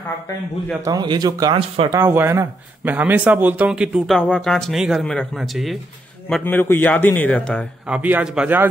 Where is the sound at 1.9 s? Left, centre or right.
Centre.